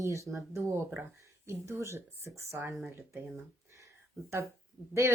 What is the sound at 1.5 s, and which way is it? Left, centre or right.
Speech, right.